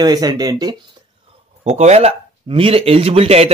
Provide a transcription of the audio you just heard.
KYC అంటే ఏంటి, ఒకవేళ మీరు ఎలిజిబిలిటీ అయితే.